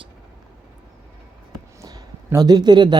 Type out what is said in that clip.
নদীর তীরে।